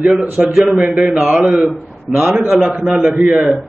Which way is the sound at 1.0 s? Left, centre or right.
Centre.